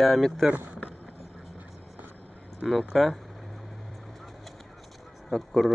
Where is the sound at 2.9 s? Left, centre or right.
Centre.